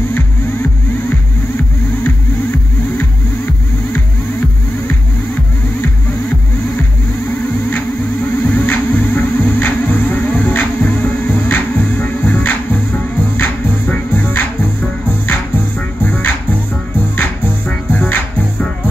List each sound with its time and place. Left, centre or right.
8.5 s music: left
16.0 s music: left